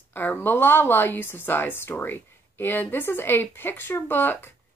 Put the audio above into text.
Or Malala Yousafzai's story. And this is a picture book.